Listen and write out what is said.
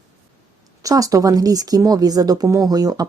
Часто в англійській мові за допомогою.